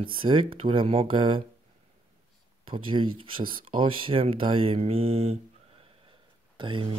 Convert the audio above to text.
Które mogę podzielić przez 8, daje mi.